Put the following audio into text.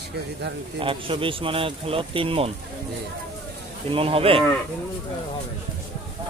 120 মানে হলো 3 মণ। 3 মণ হবে?